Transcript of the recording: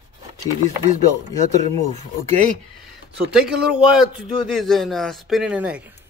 See this belt you have to remove, okay? So take a little while to do this and spinning an egg.